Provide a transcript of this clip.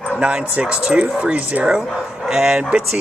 96230, and Bitsy